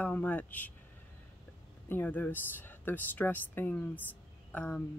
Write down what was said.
How much, you know, those stress things.